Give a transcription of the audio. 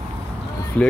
Flere.